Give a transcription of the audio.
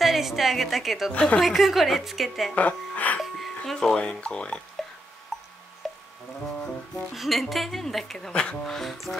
たりしてあげたけど、どこ行く？これつけて。公園公園。寝てるんだけども。疲